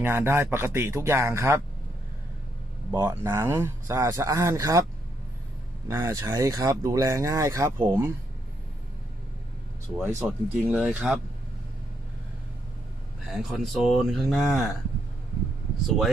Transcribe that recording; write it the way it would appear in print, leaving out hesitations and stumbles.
งานได้ปกติทุกอย่างครับ เบาะหนังสะอาดสะอ้านครับ น่าใช้ครับดูแลง่ายครับผม สวยสดจริงๆเลยครับ แผงคอนโซลข้างหน้า สวย